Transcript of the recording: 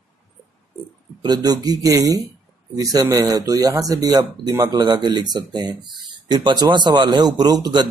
प्रौद्योगिकी के ही विषय में है, तो यहाँ से भी आप दिमाग लगा के लिख सकते हैं। फिर पांचवा सवाल है, उपरोक्त।